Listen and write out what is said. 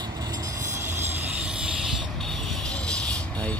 Đây.